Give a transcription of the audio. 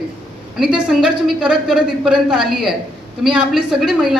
आणि ते संघर्ष मी करत करत इथपर्यंत आली आहे. तुम्ही आपले सगळे महिला.